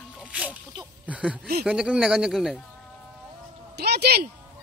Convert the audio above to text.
Kon nyekel ne, kon nyekel ne. Din.